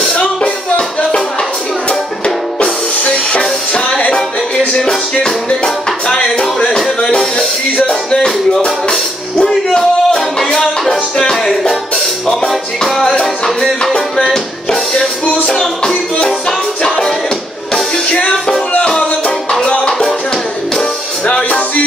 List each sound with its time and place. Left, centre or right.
0.1 s music: left
3.0 s music: left
9.5 s music: centre
12.4 s music: centre
14.2 s music: centre
18.0 s music: left
21.3 s music: left